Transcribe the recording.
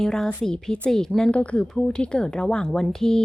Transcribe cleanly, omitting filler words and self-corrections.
ราศีพิจิกนั่นก็คือผู้ที่เกิดระหว่างวันที่